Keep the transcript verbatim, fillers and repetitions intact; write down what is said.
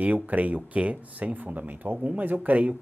Eu creio que, sem fundamento algum, mas eu creio.